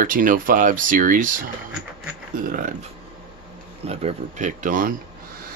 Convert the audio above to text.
1305 series that I've ever picked on.